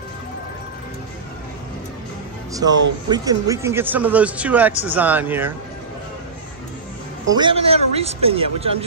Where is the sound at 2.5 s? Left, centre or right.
Centre.